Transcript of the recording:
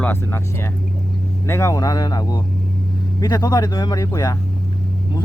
올라왔어요, 낚시에. 내가 원하는 아구. 밑에 도다리도 몇 마리 있고야.